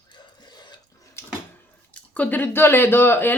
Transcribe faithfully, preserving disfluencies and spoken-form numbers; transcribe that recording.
కుదిరిద్దో లేదో.